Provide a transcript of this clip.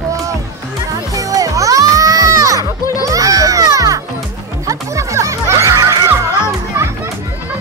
다 뚫었어.